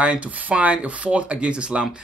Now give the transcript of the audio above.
To find a fault against Islam.